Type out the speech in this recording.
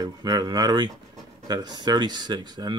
Maryland Lottery got a 36. I